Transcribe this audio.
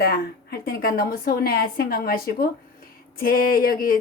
할 테니까 너무 서운해 생각 마시고 제 여기.